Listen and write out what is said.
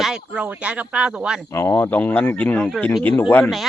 เราจ่ายกับข้าวทุกวัน อ๋อตรงนั้นกินทุกวัน ใน